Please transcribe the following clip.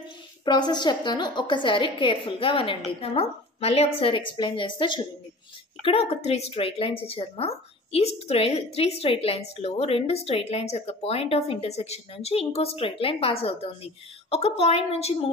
Process చెప్తాను, ఒక్కసారి కేర్ఫుల్గా వినండి. మళ్ళీ ఒకసారి ఎక్స్ప్లెయిన్ చేస్తే చూడండి. ఇక్కడ ఒక 3 స్ట్రైట్ లైన్స్ ఇచ్చారమ్మా. ఈ 3 స్ట్రైట్ లైన్స్లో 2 స్ట్రైట్ లైన్స్ యొక్క point of intersection నుంచి ఇంకో straight line pass అవుతుంది. ఒక పాయింట్ నుంచి మూవ్